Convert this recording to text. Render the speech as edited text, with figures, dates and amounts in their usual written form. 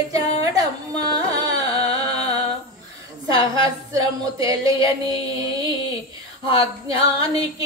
చాడమ్మా. సహస్రము తెలియని అజ్ఞానికి.